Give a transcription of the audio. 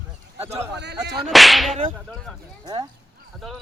આ ચોનો લે રહ્યો? હે?